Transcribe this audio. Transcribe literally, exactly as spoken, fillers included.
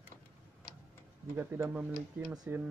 Jika tidak memiliki mesin.